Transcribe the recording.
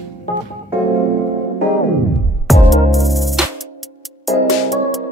(no speech)